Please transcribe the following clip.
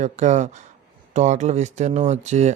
యొక్క టోటల్ విస్తీర్ణం వచ్చి